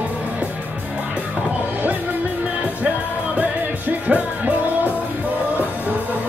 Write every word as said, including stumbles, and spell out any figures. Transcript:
When the midnight hour, babe, she cried. More, more, more.